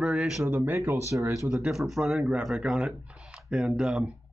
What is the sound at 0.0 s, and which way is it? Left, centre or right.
Speech, centre.